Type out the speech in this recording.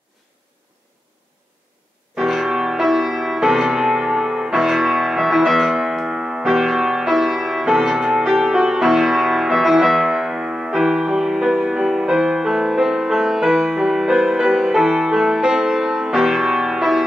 (no speech)